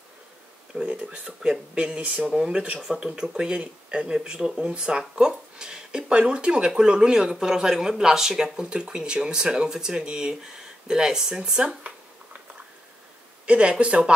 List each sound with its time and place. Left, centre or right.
0.7 s speech: right
13.5 s speech: right